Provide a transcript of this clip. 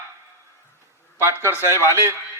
पाटकर साहेब आले.